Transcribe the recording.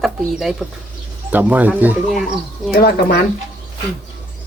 แต่ปีใดพุทธ จำไว้ มัน ที่ ไปแย่ง แต่ว่ากับมัน